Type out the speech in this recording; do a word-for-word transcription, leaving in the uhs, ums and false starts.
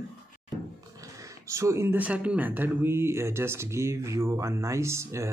So in the second method we uh, just give you a nice uh,